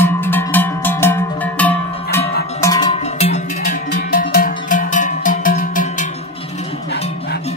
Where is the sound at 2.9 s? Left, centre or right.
Left.